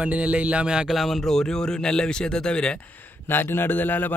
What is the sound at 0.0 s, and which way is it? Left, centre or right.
Speech, right.